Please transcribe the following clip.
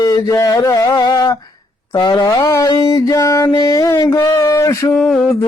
যারা, তারাই জানে গো শুধু।